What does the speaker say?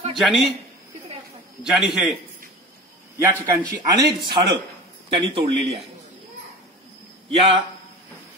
ज्यांनी हे या ठिकाणची अनेक झाडं त्यांनी तोडलेली आहेत. या.